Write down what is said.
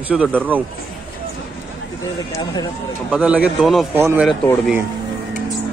इसे तो डर रहा हूँ, पता लगे दोनों फोन मेरे तोड़ दिए।